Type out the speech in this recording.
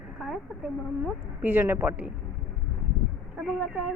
পিজনে পটি।